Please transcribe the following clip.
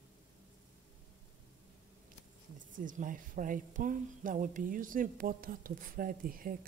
This is my fry pan. I will be using butter to fry the egg.